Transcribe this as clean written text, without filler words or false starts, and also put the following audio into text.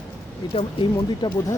এই মন্দিরটা বোধহয়।